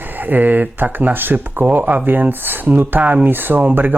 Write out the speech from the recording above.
Tak na szybko, a więc nutami są.